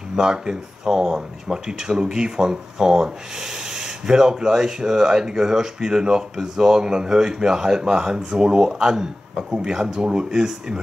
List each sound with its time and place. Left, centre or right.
0.1 s speech: centre